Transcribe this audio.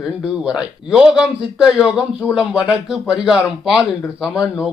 2 வரை. யோகம் சித்த யோகம், சூலம் வடக்கு, பரிகாரம் பால் என்று சம.